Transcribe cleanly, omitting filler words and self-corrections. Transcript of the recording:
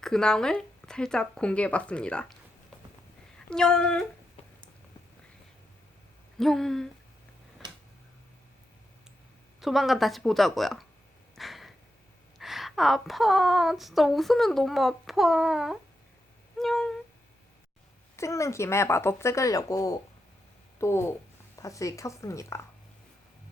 근황을 살짝 공개해봤습니다. 안녕. 안녕. 조만간 다시 보자고요. 아파. 진짜 웃으면 너무 아파. 안녕. 찍는 김에 마저 찍으려고 또 다시 켰습니다.